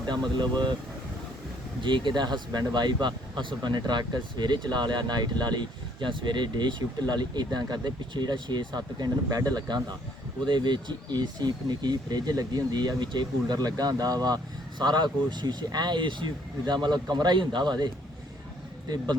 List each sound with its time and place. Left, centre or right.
0.1 s speech: right
1.8 s speech: right
16.6 s speech: right